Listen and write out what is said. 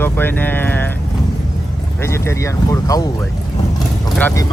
જો કોઈને vegetarian food ખાવું હોય તો ક્રાબીમાં.